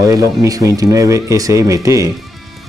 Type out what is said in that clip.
Modelo MiG-29 SMT.